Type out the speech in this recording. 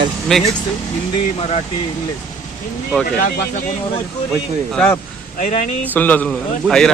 Mix. Hindi, Marathi, English. Okay. भाषा कौन हो रहा है? सब। अहिराणी। सुन लो, सुन लो।